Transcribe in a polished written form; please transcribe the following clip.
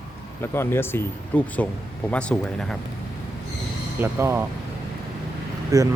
แล้วก็เนื้อสีรูปทรงผมว่าสวยนะครับ แล้วก็ เรือน